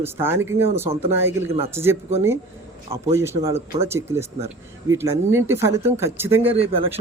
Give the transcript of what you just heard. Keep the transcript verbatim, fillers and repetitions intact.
స్థానికంగా ఉన్న సొంత నాయకులకి నచ్చజెప్పుకొని అపోజిషన్ వాళ్ళకి కూడా చెక్కులు ఇస్తున్నారు. వీటిలన్నింటి ఫలితం ఖచ్చితంగా రేపు ఎలక్షన్.